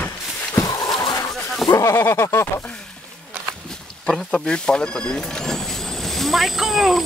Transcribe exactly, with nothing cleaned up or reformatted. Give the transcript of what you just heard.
Пръста би, палеца би. Майко!